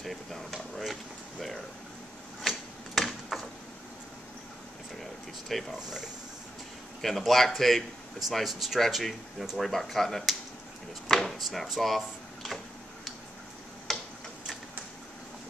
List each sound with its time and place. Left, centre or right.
0.0 s a sound: centre
2.4 s a sound: centre
5.5 s speech: centre
5.8 s speech: centre
7.0 s speech: centre
11.1 s drawer open or close: centre
13.9 s tick-tock: centre